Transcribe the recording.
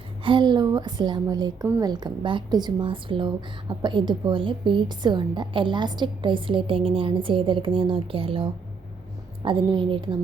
Hello, അസ്സലാമു അലൈക്കും. Welcome back to Juma's vlog. അപ്പോൾ ഇതുപോലെ ബീഡ്സ് കൊണ്ട് എലാസ്റ്റിക് ബ്രേസ്ലെറ്റ് എങ്ങനെയാണ് ചെയ്തെടുക്കുന്നതെന്ന് നോക്കിയാലോ. അതിന് വേണ്ടിയിട്ട്.